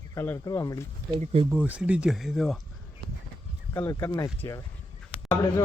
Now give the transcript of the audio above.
Colour કરવા મળી. તડકો બહુ સીડી ગયો છે, તો કલર કરી નાખીએ હવે આપણે. જો.